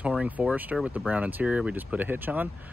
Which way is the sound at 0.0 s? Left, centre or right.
Centre.